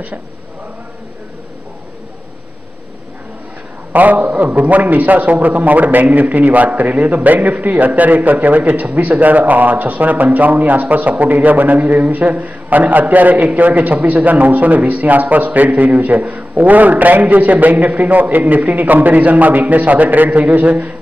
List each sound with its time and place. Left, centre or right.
3.9 s a man's voice: right